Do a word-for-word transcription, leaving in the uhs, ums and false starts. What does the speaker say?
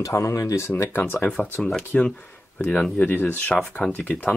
Tarnungen, die sind nicht ganz einfach zum Lackieren, weil die dann hier dieses scharfkantige Tarn